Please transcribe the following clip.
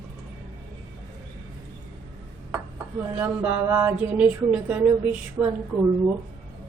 বললাম, বাবা জেনে শুনে কেন বিষপান করব?